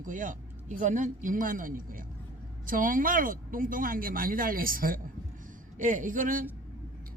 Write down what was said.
고요. 이거는 6만원이고요. 정말로 똥똥한 게 많이 달려 있어요. 예, 이거는.